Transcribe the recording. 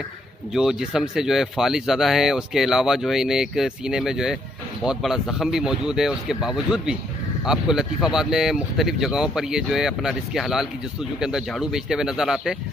जो जिस्म से जो है फालिज ज़्यादा है, उसके अलावा जो है इन्हें एक सीने में जो है बहुत बड़ा ज़ख़म भी मौजूद है। उसके बावजूद भी आपको लतीफ़ाबाद में मुख्तलिफ़ जगहों पर ये जो है अपना रिज़्क़ हलाल की जुस्तजू के अंदर झाड़ू बेचते हुए नज़र आते हैं।